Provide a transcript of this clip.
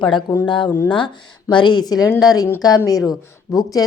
పడకుండా ఉన్నా మరి సిలిండర్ ఇంకా మీరు బుక్.